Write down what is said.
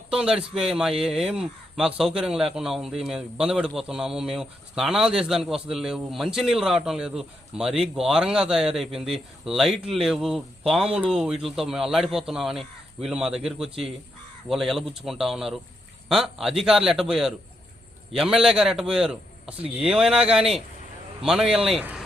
మొత్తం తడిసిపోయి మాకు సౌకర్యం లేకుండా ఉంది, మేము ఇబ్బంది పడిపోతున్నాము, మేము స్నానాలు చేసేదానికి వసతులు లేవు, మంచినీళ్ళు రావటం లేదు, మరీ ఘోరంగా తయారైపోయింది, లైట్లు లేవు, పాములు వీటితో మేము అల్లాడిపోతున్నామని వీళ్ళు మా దగ్గరికి వచ్చి వాళ్ళు ఎలబుచ్చుకుంటా ఉన్నారు. అధికారులు ఎట్టబోయారు, ఎమ్మెల్యే గారు ఎట్టబోయారు? అసలు ఏమైనా కానీ మనం వీళ్ళని